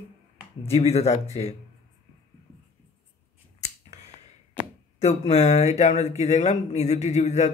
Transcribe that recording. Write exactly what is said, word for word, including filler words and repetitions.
জীবিত থাকছে। তো এটা আমরা কি দেখলাম, ইঁদুরটি জীবিত।